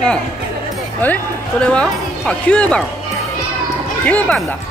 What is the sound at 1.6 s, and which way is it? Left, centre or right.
Speech, centre.